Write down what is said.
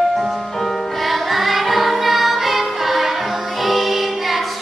Well, I don't know if I believe that's